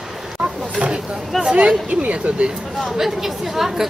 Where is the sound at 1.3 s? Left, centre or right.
Centre.